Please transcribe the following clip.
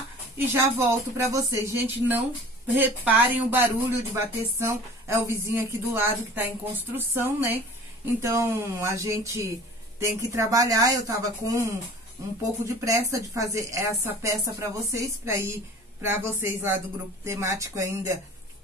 E já volto pra vocês. Gente, não reparem o barulho de bateção, é o vizinho aqui do lado que tá em construção, né? Então, a gente tem que trabalhar. Eu tava com um pouco de pressa de fazer essa peça pra vocês, pra ir pra vocês lá do grupo temático ainda.